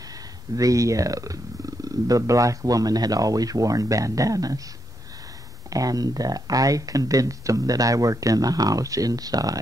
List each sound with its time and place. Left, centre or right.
0.6 s speech: right
5.7 s speech: right